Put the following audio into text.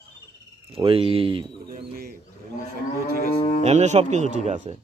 ওই এমনি সব কিছু ঠিক আছে।